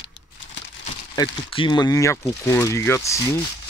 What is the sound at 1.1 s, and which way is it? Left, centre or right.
Speech, centre.